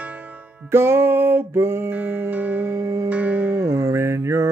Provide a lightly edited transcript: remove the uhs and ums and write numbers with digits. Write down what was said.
Go boom in your